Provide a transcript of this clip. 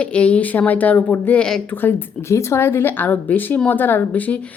এই সেমাইটার উপর দিয়ে একটু খালি ঘি ছড়াই দিলে আরও বেশি মজার আর বেশি।